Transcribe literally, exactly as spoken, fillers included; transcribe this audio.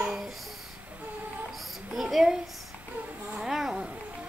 Sweet berries? I don't know.